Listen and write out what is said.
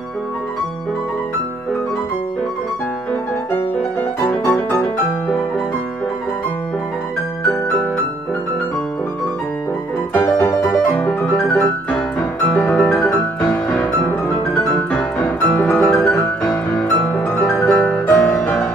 (no speech)